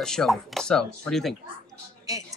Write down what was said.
Show. So, what do you think? It